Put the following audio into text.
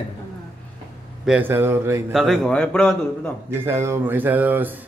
Ve a esas dos reinas. Está rico, a ver, prueba tú, perdón. Y esas dos.